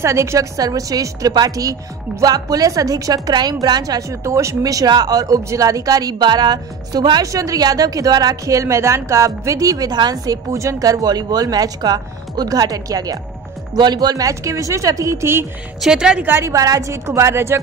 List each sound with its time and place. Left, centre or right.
0.0 s speech: right
0.6 s speech: right
4.1 s speech: right
4.8 s speech: right
7.2 s speech: right
13.7 s speech: right
15.8 s a woman's voice: centre
16.2 s a woman's voice: right
16.5 s speech: right